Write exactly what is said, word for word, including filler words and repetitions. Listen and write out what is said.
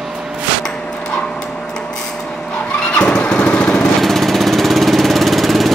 (no speech)